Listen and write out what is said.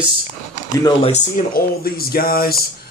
You know, like seeing all these guys.